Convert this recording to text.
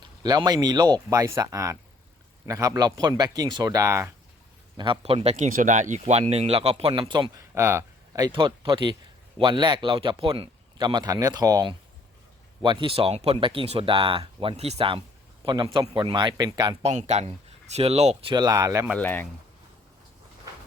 แล้วไม่มีโรคใบสะอาด นะครับ เราพ่นเบกกิ้งโซดา นะครับพ่นเบกกิ้งโซดาอีกวันหนึ่งเราก็พ่นน้ำส้ม ไอ้โทษที วันแรกเราจะพ่นกำมะถันเนื้อทอง วันที่2พ่นเบกกิ้งโซดา วันที่3พ่นน้ำส้มควันไม้เป็นการป้องกันเชื้อโรคเชื้อราและแมลง